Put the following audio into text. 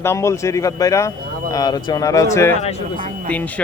দাম বলছে রিফাত ভাইরা, আর হচ্ছে ওনারা হচ্ছে 300।